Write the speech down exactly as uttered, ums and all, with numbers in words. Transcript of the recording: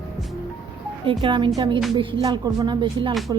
এই ক্যারামিনটা আমি কিন্তু বেশি লাল করবো না, বেশি লাল করলে।